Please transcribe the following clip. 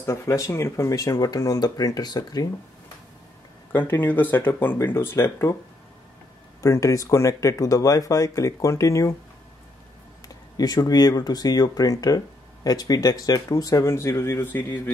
The flashing information button on the printer screen. Continue the setup on Windows laptop. Printer is connected to the Wi-Fi. Click continue. You should be able to see your printer HP DeskJet 2700 series.